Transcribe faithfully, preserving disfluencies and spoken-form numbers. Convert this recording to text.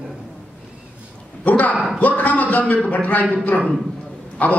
एउटा गोर्खामा जन्मेको भट्टराई पुत्र हुन्। अब।